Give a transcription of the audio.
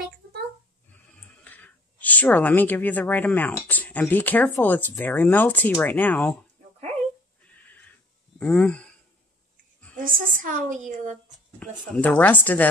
Make the bowl? Sure, let me give you the right amount. And be careful, it's very melty right now. Okay. This is how you look. The rest of this.